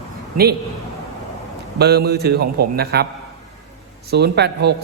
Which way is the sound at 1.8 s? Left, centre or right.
Right.